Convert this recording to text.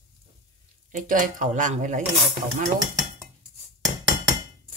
ยายจ่อยข้าวล้างไว้แล้ว ยายเอาข้าวมาลง